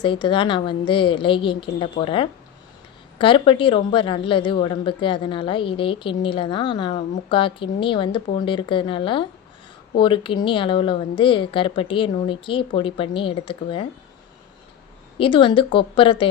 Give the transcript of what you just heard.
சேர்த்து தான் நான் வந்து லேகியம் கிண்ட போகிறேன். கருப்பட்டி ரொம்ப நல்லது உடம்புக்கு. அதனால் இதே கிண்ணியில் தான் நான் முக்கால் கிண்ணி வந்து பூண்டு இருக்கிறதுனால ஒரு கிண்ணி அளவில் வந்து கருப்பட்டியை நுணுக்கி பொடி பண்ணி எடுத்துக்குவேன். இது வந்து கொப்பரை.